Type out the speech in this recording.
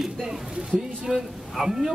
네. 제이 씨는 압력.